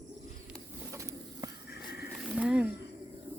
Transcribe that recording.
Ayan.